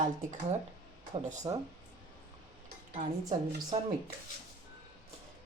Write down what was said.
लाल तिखट थोडंसं आणि चवीनुसार मीठ.